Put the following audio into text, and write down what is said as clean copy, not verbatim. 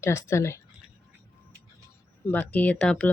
जास्त नाही. बाकी आता आपलं.